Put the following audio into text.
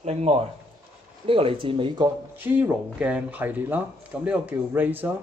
另外呢個嚟自美國 Giro 鏡系列啦，咁呢個叫 Race 啦。